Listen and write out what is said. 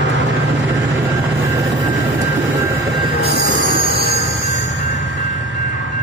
(no speech)